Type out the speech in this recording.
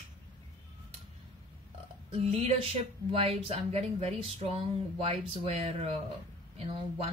Leadership vibes. I'm getting very strong vibes where, you know,